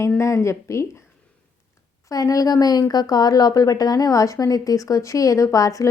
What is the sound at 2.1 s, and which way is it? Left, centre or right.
A woman's voice, left.